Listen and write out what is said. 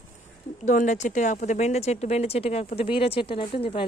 దొండ చెట్టు కాకపోతే బెండ చెట్టు, బెండ చెట్టు కాకపోతే బీర చెట్టు అన్నట్టుంది.